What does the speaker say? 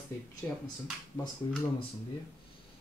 Deyip şey yapmasın, baskı uygulamasın diye.